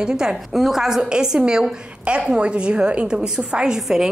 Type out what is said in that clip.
Interno. No caso, esse meu é com 8 de RAM, então isso faz diferença.